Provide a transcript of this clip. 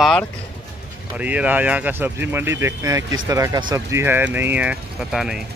Park. और ये रहा यहाँ का सब्जी मंडी। देखते हैं किस तरह का सब्जी है नहीं है पता नहीं।